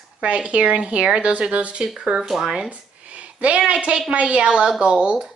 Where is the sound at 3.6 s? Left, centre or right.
Right.